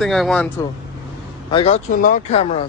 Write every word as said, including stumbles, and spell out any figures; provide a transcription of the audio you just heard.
Thing I want to. I got you now, cameras.